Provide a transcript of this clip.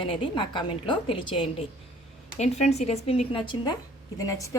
అనేది నా కామెంట్లో తెలియచేయండి. ఏంటి ఫ్రెండ్స్, ఈ రెసిపీ మీకు నచ్చిందా? ఇది నచ్చితే